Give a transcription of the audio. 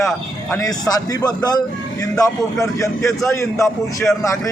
आणि साथीबद्दल इंदापूरकर जनतेचं, इंदापूर शहर नागरिक.